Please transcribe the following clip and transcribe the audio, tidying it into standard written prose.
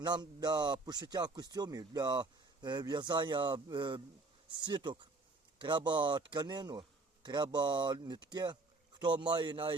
Нам для пошиття костюмів, для в'язання сіток треба тканину, треба нитки. Хто має навіть.